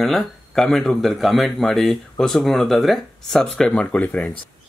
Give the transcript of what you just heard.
Comment ರೂಪದಲ್ಲಿ comment ಮಾಡಿ. ಹೊಸಬ್ರು ನೋಡೋದಾದ್ರೆ ಸಬ್ಸ್ಕ್ರೈಬ್ ಮಾಡ್ಕೊಳ್ಳಿ ಫ್ರೆಂಡ್ಸ್.